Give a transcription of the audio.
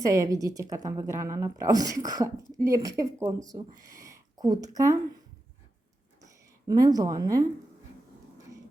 Ja widzicie, jaka tam wygrana, naprawdę, kochani. Lepiej w końcu. Kutka, melony.